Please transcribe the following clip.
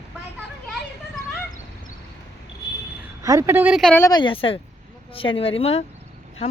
हरिपाठ वगैरे करायला पाहिजे असं शनिवारी मग.